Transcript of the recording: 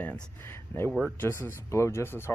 And they work just as, blow just as hard.